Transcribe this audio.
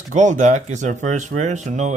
Golduck is our first rare, so no